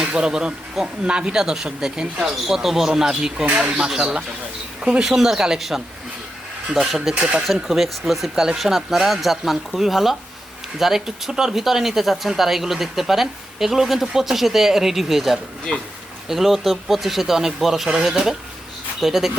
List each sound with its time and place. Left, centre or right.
0.0 s speech: centre
7.1 s speech: right
7.4 s speech: centre